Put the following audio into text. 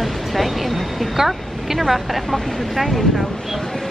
De trein in. Die kar, de kinderwagen kan echt makkelijk de trein in trouwens.